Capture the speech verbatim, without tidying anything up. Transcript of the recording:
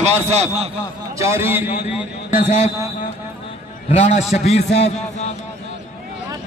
Sahib, Chaudhary Sahib, Rana Shabbir Sahib.